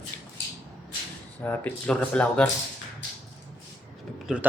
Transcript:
Sa fifth floor na pala ako, gar. Sa fifth floor.